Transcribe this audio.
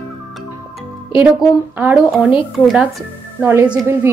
এরকম আরও অনেক প্রোডাক্টস নলেজেবল।